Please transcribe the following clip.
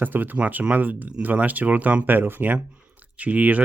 Teraz to wytłumaczę. Ma 12 V, nie? Czyli jeżeli